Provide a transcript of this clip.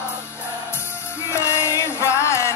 ไม่ว่า